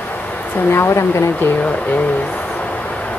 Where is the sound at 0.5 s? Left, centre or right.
Left.